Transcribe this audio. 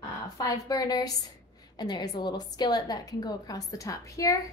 5 burners, and there is a little skillet that can go across the top here.